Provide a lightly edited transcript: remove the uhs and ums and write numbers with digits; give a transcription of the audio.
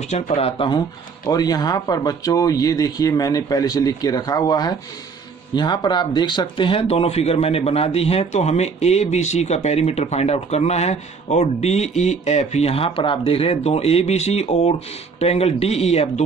Question पर आता हूं और यहाँ पर बच्चों ये देखिए मैंने पहले से लिख के रखा हुआ है। यहाँ पर आप देख सकते हैं दोनों फिगर मैंने बना दी हैं। तो हमें ABC का perimeter find out करना है और DEF यहाँ पर आप देख रहे हैं दोनों ABC और ट्रायंगल DEF।